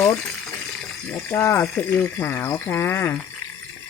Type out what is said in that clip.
ส แล้วก็ซีอิ๊วขาวค่ะ